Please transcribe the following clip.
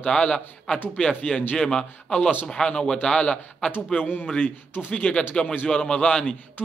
Ta'ala atupe afya njema. Allah Subhanahu wa Ta'ala atupe umri tufike katika mwezi wa Ramadhani.